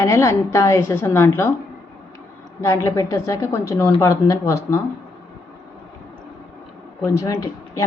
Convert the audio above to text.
అంతా వేసేసాం దాంట్లో. పెట్టేసాక కొంచెం నూనె పడుతుందని పోస్తున్నాం. కొంచెం ఏంటి.